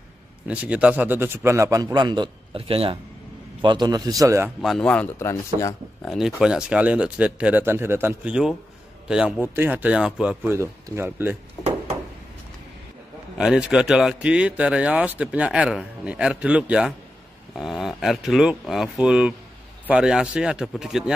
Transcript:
Ini sekitar 170-80-an untuk harganya. Fortuner diesel ya, manual untuk transmisinya. Nah, ini banyak sekali untuk deretan-deretan Brio. Ada yang putih, ada yang abu-abu itu, tinggal pilih. Nah, ini juga ada lagi Terios tipenya R. Ini R Deluxe ya. R Deluxe full variasi, ada bodikitnya.